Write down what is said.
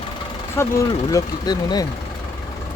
탑을 올렸기 때문에.